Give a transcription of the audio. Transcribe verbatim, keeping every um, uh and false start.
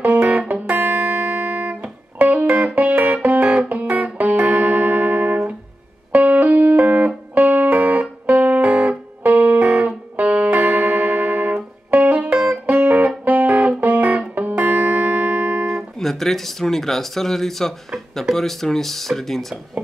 Na tretji struni igram s trzalico, na prvi struni s sredincem.